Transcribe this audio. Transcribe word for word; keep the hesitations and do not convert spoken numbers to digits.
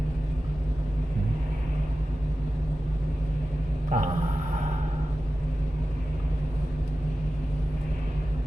음. 아.